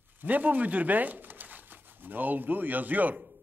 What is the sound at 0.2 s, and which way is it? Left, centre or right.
A man's voice, right.